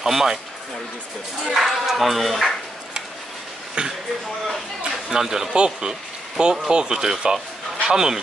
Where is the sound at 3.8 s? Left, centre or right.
Right.